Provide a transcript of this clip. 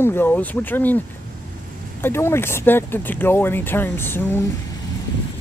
Goes, which, I mean, I don't expect it to go anytime soon.